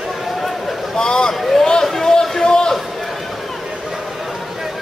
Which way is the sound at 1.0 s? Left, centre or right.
Centre.